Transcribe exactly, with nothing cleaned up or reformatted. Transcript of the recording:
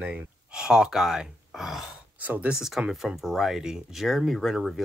Name. Hawkeye. Oh. So this is coming from Variety. Jeremy Renner revealed